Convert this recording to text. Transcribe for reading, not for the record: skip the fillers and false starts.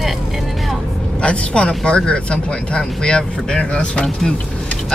In-N-Out. I just want a burger at some point in time. If we have it for dinner, that's fine too.